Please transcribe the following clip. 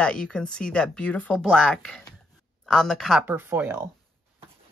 You can see that beautiful black on the copper foil.